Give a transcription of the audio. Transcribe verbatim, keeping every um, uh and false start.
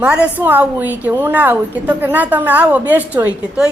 મારે શું આવવું? એ કે હું ના આવું. કે તો કે ના, તમે આવો, બેસજો. એ કે તોય.